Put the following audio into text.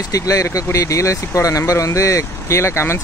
டிஸ்ட்ரிக்டில் இருக்கக்கூடிய டீலர்ஷிப்போட நம்பர் வந்து கீழே கமெண்ட்.